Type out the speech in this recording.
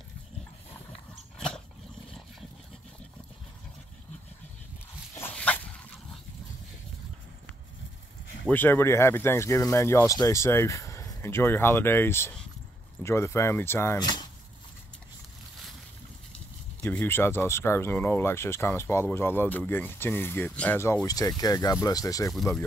Wish everybody a happy Thanksgiving, man. Y'all stay safe. Enjoy your holidays. Enjoy the family time. Give a huge shout out to all subscribers, new and old, like, shares, comments, followers, all love that we get and continue to get. As always, take care. God bless. Stay safe. We love you.